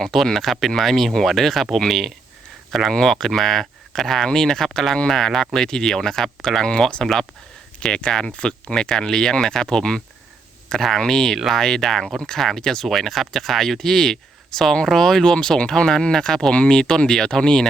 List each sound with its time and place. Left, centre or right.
0.0 s speech: centre